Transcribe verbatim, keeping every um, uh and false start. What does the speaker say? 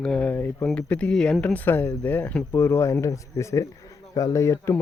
இப்போ இங்கே இப்போதைக்கு என்ட்ரன்ஸ் தான் இது. முப்பது ரூபா என்ட்ரன்ஸ் ஃபீஸு. காலைல எட்டு.